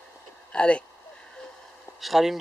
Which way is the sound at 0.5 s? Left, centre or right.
Centre.